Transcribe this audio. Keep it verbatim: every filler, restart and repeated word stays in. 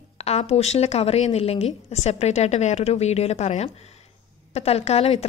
ആ പോർഷനിൽ കവർ ചെയ്യുന്നില്ലെങ്കിൽ സെപ്പറേറ്റ് ആയിട്ട് വേറൊരു വീഡിയോയിൽ പറയാം. ഇപ്പം തൽക്കാലം ഇത്ര.